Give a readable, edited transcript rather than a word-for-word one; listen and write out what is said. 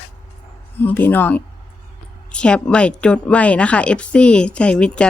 พี่น้อง แคปไว้จดไว้นะคะ FC ใช้วิจา